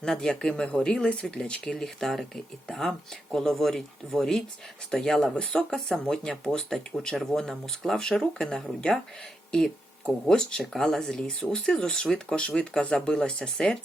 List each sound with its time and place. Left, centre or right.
0.0 s speech: centre
12.4 s speech: left